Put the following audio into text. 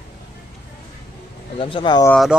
Giờ em sẽ vào đo.